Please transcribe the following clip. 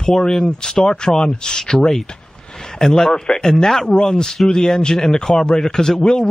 pour in Startron straight. And Perfect. And that runs through the engine and the carburetor because it will